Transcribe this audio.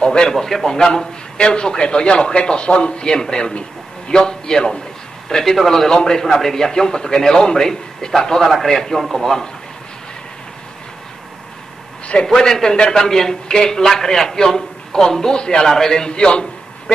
O verbos que pongamos, el sujeto y el objeto son siempre el mismo, Dios y el hombre. Repito que lo del hombre es una abreviación, puesto que en el hombre está toda la creación, como vamos a ver. Se puede entender también que la creación conduce a la redención.